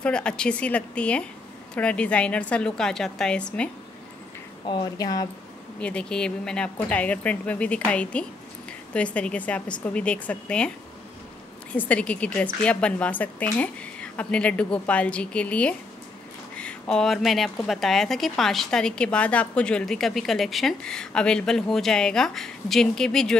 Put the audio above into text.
थोड़ा अच्छी सी लगती है, थोड़ा डिज़ाइनर सा लुक आ जाता है इसमें। और यहाँ ये देखिए, ये भी मैंने आपको टाइगर प्रिंट में भी दिखाई थी, तो इस तरीके से आप इसको भी देख सकते हैं। इस तरीके की ड्रेस भी आप बनवा सकते हैं अपने लड्डू गोपाल जी के लिए। और मैंने आपको बताया था कि 5 तारीख के बाद आपको ज्वेलरी का भी कलेक्शन अवेलेबल हो जाएगा। जिनके भी।